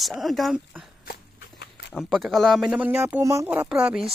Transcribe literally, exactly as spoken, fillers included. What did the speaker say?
Ang, agam, ang pagkakalamay naman nga po mga Kura Province.